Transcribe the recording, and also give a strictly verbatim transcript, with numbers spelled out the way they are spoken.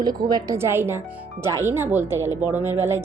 খুব একটা যাই না, যাই না বলতে গেলে বড় মেয়ের বেলায়।